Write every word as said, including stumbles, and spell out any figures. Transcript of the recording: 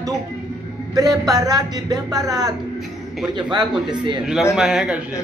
Preparado e bem parado. Porque vai acontecer. Jula kumaheka.